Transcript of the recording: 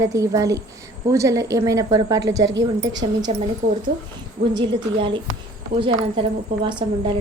ఇవ్వాలి. పూజలో ఏమైనా పొరపాట్లు జరిగి ఉంటే క్షమించమని కోరుతూ గుంజీలు తీయాలి. పూజ అనంతరం ఉపవాసం ఉండాలి.